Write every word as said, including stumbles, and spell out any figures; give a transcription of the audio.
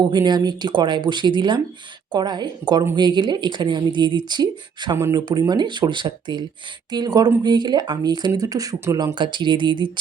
ওভেনে আমি একটি কড়াই বসিয়ে দিলাম। কড়াই গরম হয়ে গেলে এখানে আমি দিয়ে দিচ্ছি সামান্য পরিমাণে সরিষার তেল। তেল গরম হয়ে গেলে আমি এখানে দুটো শুকনো লঙ্কা চিড়ে দিয়ে দিচ্ছি।